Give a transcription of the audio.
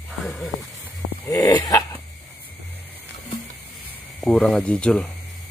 Kurang aja, Jul.